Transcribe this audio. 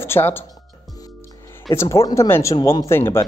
Chat. It's important to mention one thing about